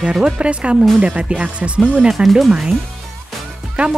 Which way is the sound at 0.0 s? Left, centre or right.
Centre.